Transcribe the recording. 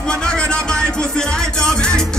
Man, I rather my pussy right up. Hey.